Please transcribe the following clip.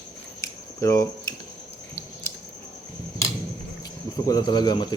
Pero gusto ko lang talaga.